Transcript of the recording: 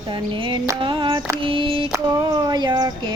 તને નથી કોઈ.